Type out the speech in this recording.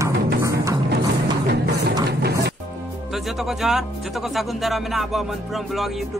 ᱛᱚ ᱡᱚᱛᱚ ᱠᱚ ᱡᱚᱦᱟᱨ, ᱡᱚᱛᱚ ᱠᱚ ᱥᱟᱹᱜᱩᱱ ᱫᱟᱨᱟᱢ ᱢᱮᱱᱟᱜᱼᱟ ᱟᱵᱚᱣᱟᱜ ᱢᱚᱱᱯᱩᱨᱚᱢ ᱵᱞᱚᱜ ᱭᱩᱴᱩᱵ᱾